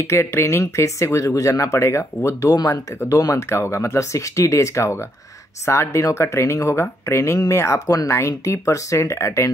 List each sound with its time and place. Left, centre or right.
0.0 s speech: left